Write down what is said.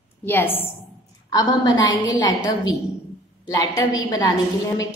Yes, अब हम बनाएंगे letter V. Letter V बनाने के लिए हमें